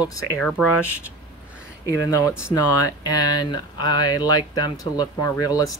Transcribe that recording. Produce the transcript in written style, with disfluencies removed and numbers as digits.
Looks airbrushed, even though it's not, and I like them to look more realistic.